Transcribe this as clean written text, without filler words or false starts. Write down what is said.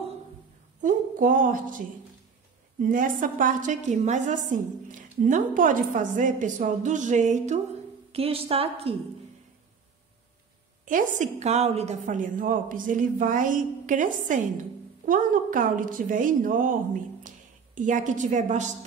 Um corte nessa parte aqui, mas assim, não pode fazer, pessoal, do jeito que está aqui. Esse caule da Phalaenopsis, ele vai crescendo. Quando o caule estiver enorme e aqui tiver bastante